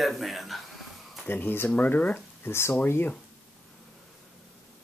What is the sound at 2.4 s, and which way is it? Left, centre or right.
Speech, left.